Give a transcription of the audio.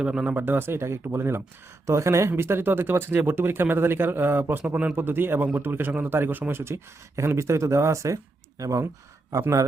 আপনার নাম্বার দেওয়া আছে, এটাকে একটু বলে নিলাম। তো এখানে বিস্তারিত দেখতে পাচ্ছেন যে ভর্তি পরীক্ষা মেধা তালিকার প্রশ্ন প্রণয়ন পদ্ধতি এবং ভর্তি পরীক্ষা সংক্রান্ত তারিখ ও সময়সূচি এখানে বিস্তারিত দেওয়া আছে। এবং আপনার